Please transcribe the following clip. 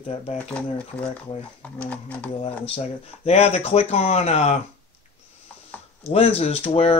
That back in there correctly. I'll do that in a second. They have the click-on lenses to where